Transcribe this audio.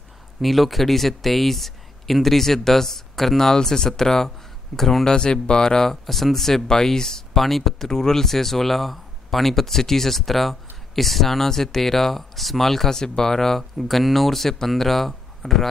नीलोखेड़ी से 23, इंद्री से 10, करनाल से 17, घरौंडा से 12, असंध से 22, पानीपत रूरल से 16, पानीपत सिटी से 17, इसराना से 13, समालखा से 12, गन्नौर से 15।